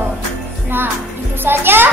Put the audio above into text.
Nah, itu saja.